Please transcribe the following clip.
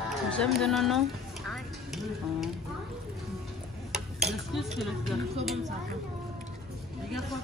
J'aime de nono.